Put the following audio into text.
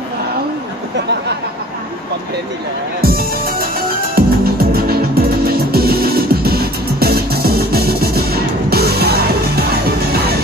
คอนเทนต์อีกแล้ว